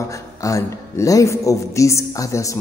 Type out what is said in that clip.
and life of these other.